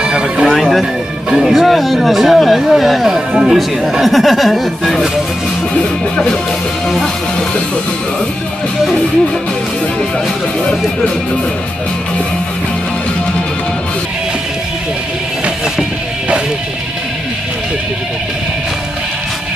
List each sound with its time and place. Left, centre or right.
0.0 s music: centre
0.5 s music: centre
1.3 s speech: centre
3.2 s speech: centre
3.9 s speech: centre
10.6 s speech: left